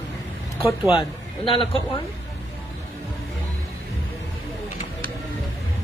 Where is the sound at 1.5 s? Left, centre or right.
Left.